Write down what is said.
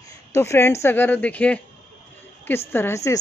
तो फ्रेंड्स अगर देखिए किस तरह से।